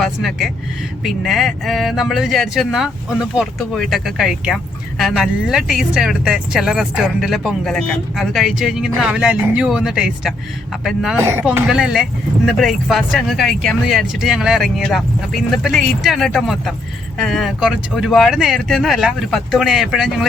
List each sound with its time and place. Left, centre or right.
0.0 s speech: centre